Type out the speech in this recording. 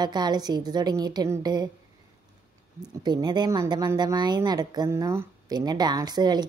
ആൾ ചെയ്തു തുടങ്ങിയിട്ടുണ്ട്. പിന്നെ അതേ മന്ദമന്ദമായി നടക്കുന്നു. പിന്നെ ഡാൻസ്.